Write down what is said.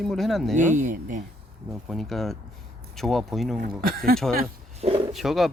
심을 해놨네요. 예, 예, 네. 뭐 보니까 좋아 보이는 것 같아요. 저가.